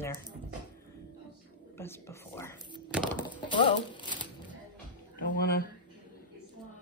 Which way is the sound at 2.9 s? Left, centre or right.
Centre.